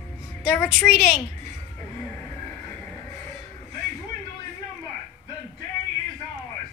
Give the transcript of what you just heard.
They're retreating. They dwindle in number. The day is ours.